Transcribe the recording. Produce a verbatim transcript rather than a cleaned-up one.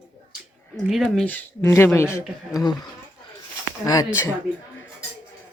নিরামিষ। নিরামিষ, ও আচ্ছা।